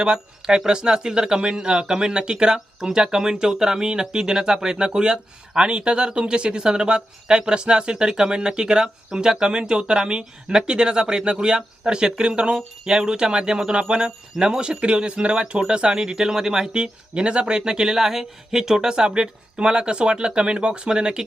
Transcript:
संदर्भात काही प्रश्न असतील तर कमेंट कमेंट नक्की करा. तुमच्या कमेंटचे उत्तर आम्ही नक्की देण्याचा प्रयत्न करूयात. आणि इथं जर तुमच्या शेती संदर्भात काही प्रश्न असेल तरी कमेंट नक्की करा. तुमच्या कमेंटचे उत्तर आम्ही नक्की देण्याचा प्रयत्न करूया. तर शेतकरी मित्रांनो, या व्हिडिओच्या माध्यमातून आपण नमो शेतकरी योजनेसंदर्भात छोटंसं आणि डिटेलमध्ये माहिती घेण्याचा प्रयत्न केलेला आहे. हे छोटंसं अपडेट तुम्हाला कसं वाटलं, कमेंट बॉक्समध्ये नक्की.